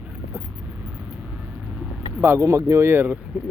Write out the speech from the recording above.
Bago mag New Year.